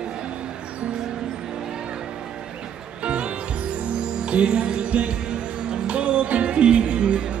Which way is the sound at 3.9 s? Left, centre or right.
Right.